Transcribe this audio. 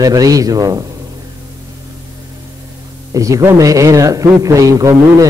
L'ebraismo. E siccome era tutto in comune